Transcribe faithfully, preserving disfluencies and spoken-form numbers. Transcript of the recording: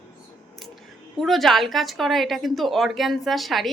পুরো জাল কাজ করা, এটা কিন্তু অর্গ্যানজা শাড়ি।